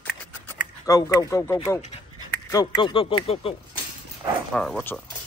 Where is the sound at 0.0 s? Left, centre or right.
Centre.